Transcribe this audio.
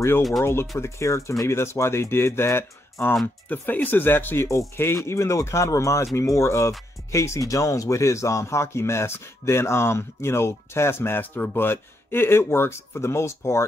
Real world look for the character. Maybe that's why they did that. The face is actually okay, even though it kind of reminds me more of Casey Jones with his hockey mask than, you know, Taskmaster, but it works for the most part.